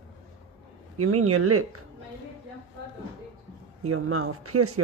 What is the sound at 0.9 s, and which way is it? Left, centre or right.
Speech, right.